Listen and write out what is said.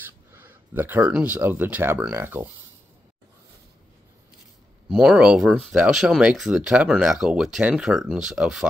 The curtains of the tabernacle. Moreover, thou shalt make the tabernacle with 10 curtains of